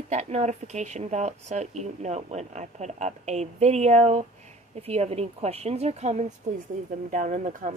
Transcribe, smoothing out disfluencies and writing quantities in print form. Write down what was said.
Hit that notification bell so you know when I put up a video. If you have any questions or comments, please leave them down in the comments.